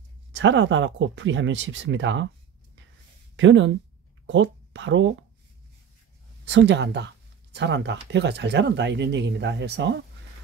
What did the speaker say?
자라다라고 풀이하면 쉽습니다. 벼는 곧 바로 성장한다, 자란다, 벼가 잘 자란다 이런 얘기입니다. 그래서